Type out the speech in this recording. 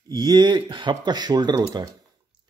ये हब का शोल्डर होता है।